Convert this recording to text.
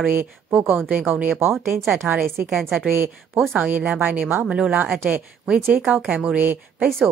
တွေ ပို့ကုန်သွင်းကုန်တွေအပေါ် တင်းကျပ်ထားတဲ့စည်းကမ်းချက်တွေ ပို့ဆောင်ရေးလမ်းပိုင်းတွေမှာ မလိုလားအပ်တဲ့ငွေကြေးကောက်ခံမှုတွေ ပိတ်ဆို့